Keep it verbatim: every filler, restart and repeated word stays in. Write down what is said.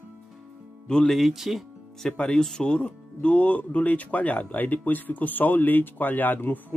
Do leite, separei o soro do, do leite coalhado. Aí depois ficou só o leite coalhado no fundo.